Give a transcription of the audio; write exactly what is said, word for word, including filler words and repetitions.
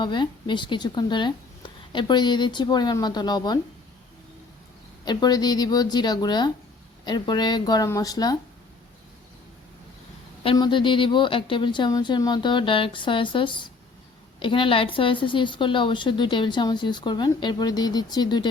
হবে বেশ কিছুক্ষণ ধরে। এরপরে দিয়ে দিচ্ছি পরিমাণ মতো লবণ। এরপরে দিয়ে দিব জিরা গুঁড়া, এরপরে গরম মশলা। এর মধ্যে দিয়ে দিব এক টেবিল চামচের মতো dark soya sauce. এখানে light soya sauce use করলে অবশ্যই দুই টেবিল চামচ ইউজ করবেন। এরপরে দিয়ে দিচ্ছি দুই।